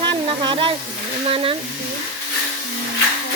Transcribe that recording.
ท่านนะคะ ได้ประมาณนั้น